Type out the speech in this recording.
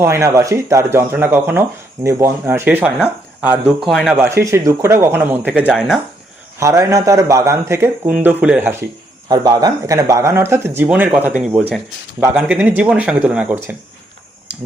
হয় না বাসি, তার যন্ত্রণা কখনো শেষ হয় না। আর দুঃখ হয় না বাসি, সেই দুঃখটাও কখনো মন থেকে যায় না। হারায় না তার বাগান থেকে কুন্দ ফুলের হাসি। আর বাগান, এখানে বাগান অর্থাৎ জীবনের কথা তিনি বলছেন, বাগানকে তিনি জীবনের সঙ্গে তুলনা করছেন।